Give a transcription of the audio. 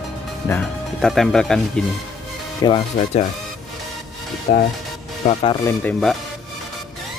Nah, kita tempelkan begini. Oke, langsung saja kita bakar lem tembak.